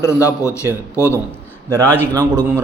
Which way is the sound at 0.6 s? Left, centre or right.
Centre.